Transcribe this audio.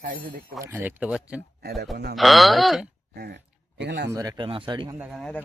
দেখতে পাচ্ছেন হ্যাঁ, দেখো না হয়েছে। হ্যাঁ, খুব সুন্দর একটা নার্সারি।